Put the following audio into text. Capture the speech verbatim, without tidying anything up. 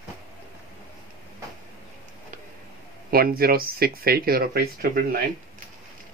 One zero six eight. இதோட price triple nine.